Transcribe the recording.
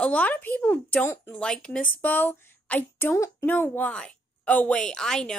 A lot of people don't like Miss Bo. I don't know why. Oh wait, I know.